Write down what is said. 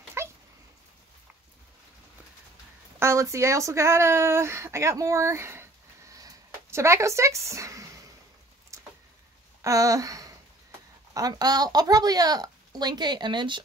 Hi. Let's see, I also got, I got more tobacco sticks. I'll probably link a image.